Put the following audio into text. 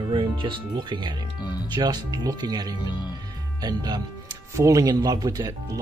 Room just looking at him, just looking at him, and falling in love with that.